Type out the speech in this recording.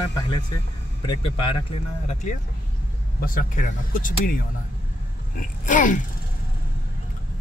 पहले से ब्रेक पे पैर रख लेना है, रख लिया, बस रखे रहना, कुछ भी नहीं होना है।